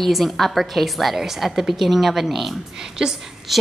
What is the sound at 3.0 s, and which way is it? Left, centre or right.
Speech, right.